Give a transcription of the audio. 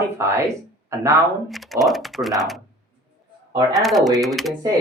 Modifies a noun or pronoun. Or another way we can say.